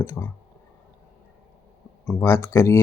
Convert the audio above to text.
હતો. વાત કરીએ.